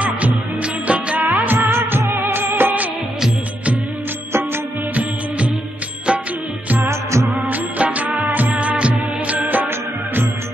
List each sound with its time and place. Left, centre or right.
0.6 s music: right
1.2 s music of bollywood: right
6.8 s music: right
7.4 s music: right